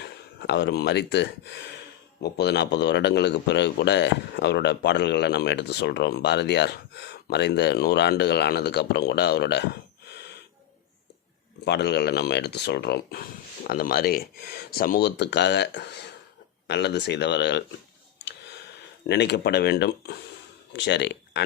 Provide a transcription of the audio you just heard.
அவர் மரித்து 30-40 வருடங்களுக்கு பிறகு கூட அவரோட பாடல்களை நம்ம எடுத்து சொல்கிறோம். பாரதியார் மறைந்த 100 ஆண்டுகள் ஆனதுக்கப்புறம் கூட அவரோட பாடல்களை நம்ம எடுத்து சொல்கிறோம். அந்த மாதிரி சமூகத்துக்காக நல்லது செய்தவர்கள் நினைக்கப்பட வேண்டும். சரி.